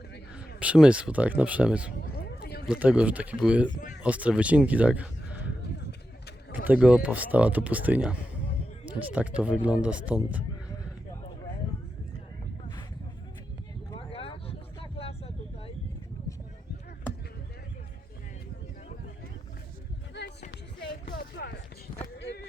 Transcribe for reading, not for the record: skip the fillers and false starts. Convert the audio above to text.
Przemysłu, tak, na przemysł. Dlatego, że takie były ostre wycinki, tak. Dlatego powstała tu pustynia. Więc tak to wygląda stąd. Uwaga, szósta klasa tutaj.